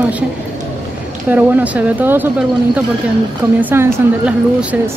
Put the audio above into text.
Noche. Pero bueno, se ve todo súper bonito porque comienzan a encender las luces.